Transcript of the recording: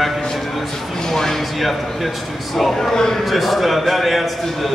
And there's a few more innings you have to pitch to, so just that adds to the